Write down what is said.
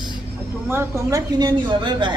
আর তোমরা কিনে নিও এবার।